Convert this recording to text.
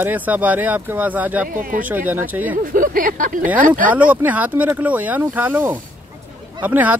अरे सब आ रहे हैं आपके पास, आज आपको खुश हो जाना चाहिए। अयान उठा लो, अपने हाथ में रख लो। अयान उठा लो अपने हाथ।